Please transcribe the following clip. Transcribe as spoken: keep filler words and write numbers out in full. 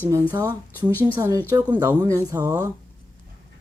면서 중심선을 조금 넘으면서.